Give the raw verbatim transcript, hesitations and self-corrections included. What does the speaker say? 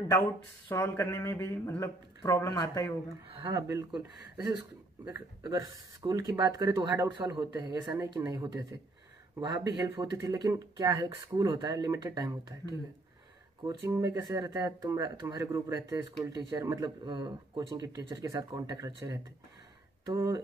Doubt solve करने में भी मतलब प्रॉब्लम आता ही होगा। हाँ बिल्कुल। जैसे अगर स्कूल की बात करें तो वहाँ डाउट सॉल्व होते हैं, ऐसा नहीं कि नहीं होते थे, वहाँ भी हेल्प होती थी। लेकिन क्या है, एक स्कूल होता है, लिमिटेड टाइम होता है, ठीक है। कोचिंग में कैसे रहता है, तुम तुम्हारे ग्रुप रहते हैं, स्कूल टीचर मतलब कोचिंग के टीचर के साथ कांटेक्ट अच्छे रहते, तो।